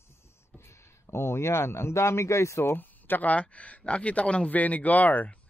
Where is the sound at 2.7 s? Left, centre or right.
Left.